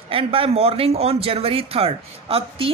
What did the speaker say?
And by morning on January 3, अब 3